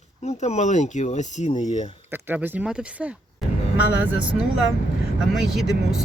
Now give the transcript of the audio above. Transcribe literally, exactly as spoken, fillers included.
Ну там маленькі осіни є. Так треба знімати все. Мала заснула, а ми їдемо у